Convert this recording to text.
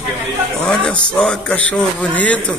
Olha só que cachorro bonito.